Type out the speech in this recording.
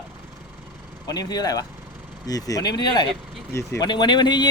วันนี้วันที่เท่าไหร่วะ 20 วันนี้วันที่เท่าไหร่ครับ 20 วันนี้วันที่